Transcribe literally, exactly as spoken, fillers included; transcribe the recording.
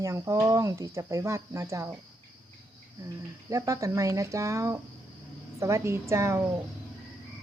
อย่างพ้องที่จะไปวัดนะเจ้า อ่าแล้วปะกันใหม่นะเจ้า สวัสดีเจ้า